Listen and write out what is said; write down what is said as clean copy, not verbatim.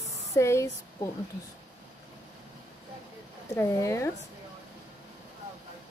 6 puntos. 3,